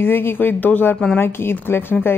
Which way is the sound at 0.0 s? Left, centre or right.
Left.